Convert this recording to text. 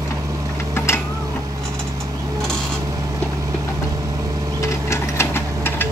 (no speech)